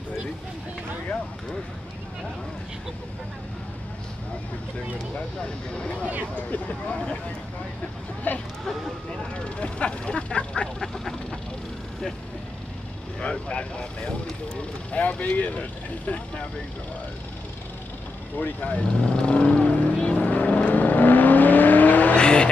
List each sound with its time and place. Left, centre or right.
5.4 s speech: left
8.3 s a sound: left
9.1 s vehicle: centre
13.2 s vehicle: left
14.9 s speech: left
18.4 s speech: left
20.0 s vehicle: left
22.1 s vehicle: centre